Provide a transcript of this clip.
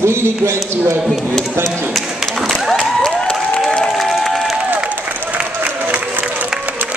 Really great to work with you. Thank you.